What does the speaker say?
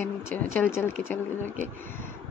नीचे चल चल के चल चल के।